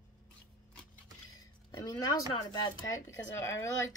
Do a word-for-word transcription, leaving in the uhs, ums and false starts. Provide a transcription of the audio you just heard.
I mean, that was not a bad pack because I, I really like.